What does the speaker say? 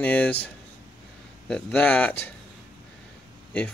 Is that if